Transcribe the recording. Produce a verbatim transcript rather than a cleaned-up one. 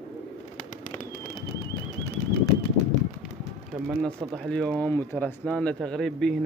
كملنا السطح اليوم وترسنا لنا تغريب به.